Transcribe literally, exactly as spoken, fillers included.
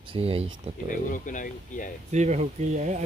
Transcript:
Sí, ahí está todo. Y seguro que una bejuquilla es. Sí, bejuquilla, ¿eh?